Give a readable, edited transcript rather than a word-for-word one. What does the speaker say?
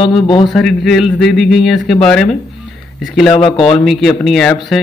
में बहुत सारी डिटेल्स दे दी गई हैं इसके बारे में। इसके अलावा कॉलमी की अपनी ऐप्स हैं।